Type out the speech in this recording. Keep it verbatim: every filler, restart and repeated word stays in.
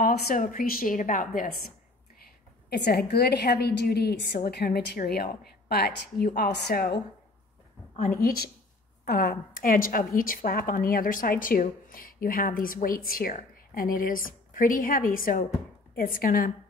Also appreciate about this, it's a good heavy duty silicone material, but you also, on each uh, edge of each flap on the other side too, you have these weights here, and it is pretty heavy, so it's gonna